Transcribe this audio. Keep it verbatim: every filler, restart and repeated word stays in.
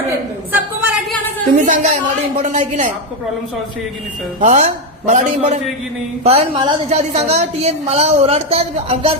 सबको मराठी आना जरूरी. तुम्ही सांगा, मराठी इम्पॉर्टंट आहे की नाही? आपको प्रॉब्लम सॉल्व चाहिए कि नहीं सर? हा, मराठी इम्पॉर्टंट चाहिए कि नहीं? पण मला त्याच्या आधी सांगा, ती मला ओरडतात अंगात.